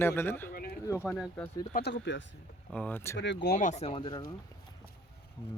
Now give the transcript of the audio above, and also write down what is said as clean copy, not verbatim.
আপনাদের? ওই ওখানে একটা আছে, এটা পাতাকপি আছে। ও আচ্ছা। তারপরে গম আছে আমাদের আরো।